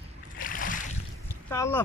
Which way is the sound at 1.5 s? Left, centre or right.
Centre.